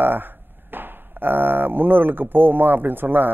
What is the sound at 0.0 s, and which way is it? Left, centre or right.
Speech, right.